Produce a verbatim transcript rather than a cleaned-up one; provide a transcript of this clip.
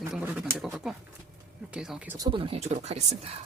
냉동고를 만들 것 같고 이렇게 해서 계속 소분을 해주도록 하겠습니다.